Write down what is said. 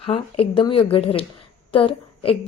हा एकदम योग्य ठरेल. तर एक.